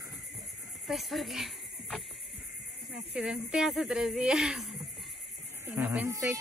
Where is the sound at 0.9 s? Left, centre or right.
Centre.